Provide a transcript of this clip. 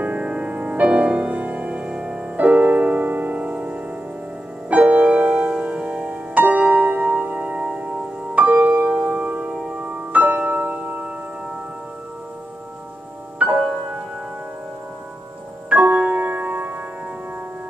(no speech)